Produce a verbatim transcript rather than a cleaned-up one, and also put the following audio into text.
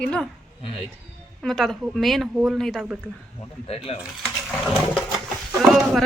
ಇಲ್ಲ. ಹ್ಞೂ, ಐತಿ. ಮತ್ತು ಅದು ಮೇನ್ ಹೋಲ್ನ ಇದಾಗಬೇಕಲ್ಲ. ನೋಡೋಣ, ಇಲ್ಲ. ಹೊರ.